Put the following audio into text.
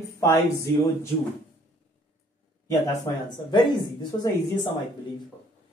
50 joule. Yeah, that's my answer. Very easy. This was the easiest sum, I believe.